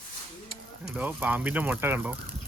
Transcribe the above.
കണ്ടോ പാമ്പിന്റെ മുട്ട കണ്ടോ?